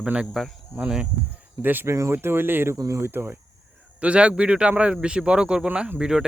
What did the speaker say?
একবার, মানে দেশপ্রেমী হইতে হইলে এরকমই হইতে হয়। তো যাই হোক, ভিডিওটা আমরা বেশি বড় করব না, ভিডিওটা।